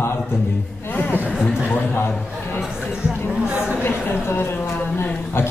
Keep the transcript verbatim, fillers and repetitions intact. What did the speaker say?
Raro também. É. Muito bom e raro. É, vocês têm uma super cantora lá, né? Aqui.